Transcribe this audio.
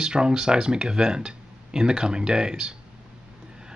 Strong seismic event in the coming days.